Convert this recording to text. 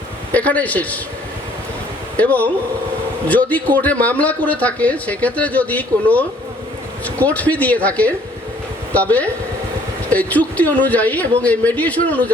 এখানেই শেষ। এবং যদি কোর্টে মামলা করে থাকে, সেক্ষেত্রে যদি কোনো কোর্ট ফি দিয়ে থাকেন, তবে এই চুক্তি অনুযায়ী এবং এই মেডিয়েশন অনুযায়ী।